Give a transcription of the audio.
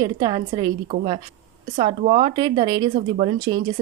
எடுத்து answer எழுதிக்கோங்க. So at what rate the radius of the balloon changes?